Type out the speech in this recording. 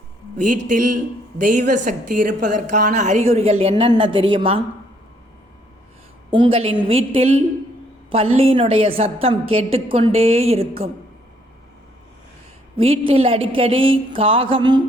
வீட்டில் தெய்வ சக்தி இருப்பதற்கான அறிகுறிகள் என்னென்ன தெரியுமா? உங்களின் வீட்டில் பல்லியினுடைய சத்தம் கேட்டுக்கொண்டே இருக்கும். வீட்டில் அடிக்கடி காகம்.